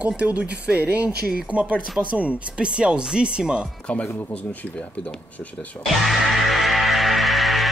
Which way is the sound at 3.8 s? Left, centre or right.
Left.